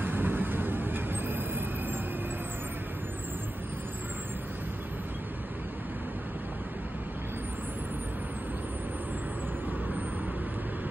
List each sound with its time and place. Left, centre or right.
0.0 s vehicle: right